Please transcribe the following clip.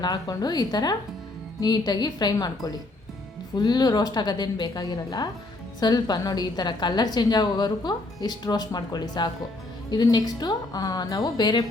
ಹಾಕ್ಕೊಂಡು ಈ ಥರ ನೀಟಾಗಿ ಫ್ರೈ ಮಾಡ್ಕೊಳ್ಳಿ. Full roast ಆಗೋದೇನು ಬೇಕಾಗಿರಲ್ಲ. ಸ್ವಲ್ಪ ನೋಡಿ, ಈ ಥರ ಕಲರ್ ಚೇಂಜ್ ಆಗೋವರೆಗೂ ಇಷ್ಟು ರೋಸ್ಟ್ ಮಾಡ್ಕೊಳ್ಳಿ ಸಾಕು. ಇದು ನೆಕ್ಸ್ಟು ನಾವು ಬೇರೆ.